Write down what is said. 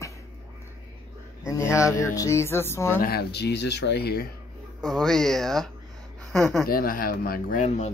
And you have your Jesus one. Then I have Jesus right here. Oh yeah. Then I have my grandmother.